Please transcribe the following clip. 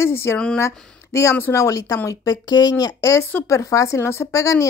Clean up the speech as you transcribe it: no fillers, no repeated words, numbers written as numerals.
Hicieron una, digamos, una bolita muy pequeña. Es súper fácil, no se pega ni